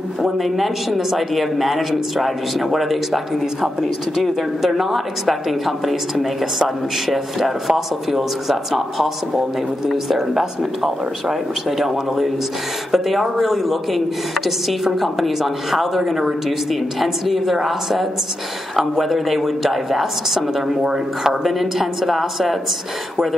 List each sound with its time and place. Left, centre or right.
0.4 s speech: centre